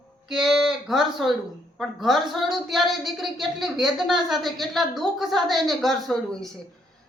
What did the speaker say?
કે ઘર છોડ્યું, પણ ઘર છોડ્યું ત્યારે એ દીકરી કેટલી વેદના સાથે, કેટલા દુઃખ સાથે એને ઘર છોડ્યું હશે.